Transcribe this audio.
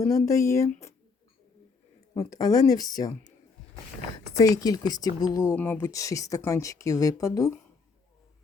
Вона дає. От, але не вся. З цієї кількості було, мабуть, 6 стаканчиків випаду.